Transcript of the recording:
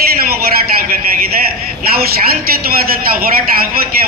ನಮಗೆ ಹೋರಾಟ ಆಗಬೇಕಾಗಿದೆ. ನಾವು ಶಾಂತಿಯುತವಾದಂಥ ಹೋರಾಟ ಆಗಬೇಕೇ.